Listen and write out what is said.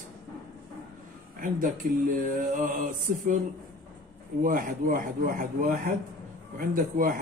عندك 0 1 1 1 1، وعندك 1.